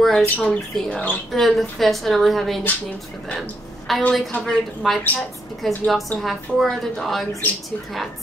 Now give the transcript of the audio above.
I just call him Theo. And then the fish, I don't really have any nicknames for them. I only covered my pets because we also have 4 other dogs and 2 cats.